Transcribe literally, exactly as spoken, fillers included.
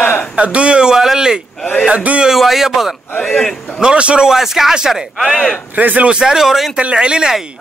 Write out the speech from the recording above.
Adduunyoy waa la leey, adduunyoy waa iyo badan, noloshuna waa iska cashare. Ra'iisul wasaarihii hore inta la celinayey.